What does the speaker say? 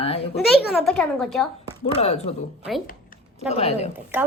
아, 이거 근데 이건 어떻게 하는 거죠? 몰라요, 저도. 아니? 뜯어봐야 돼요.